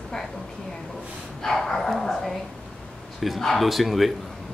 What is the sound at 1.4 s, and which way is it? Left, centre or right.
Speech, centre.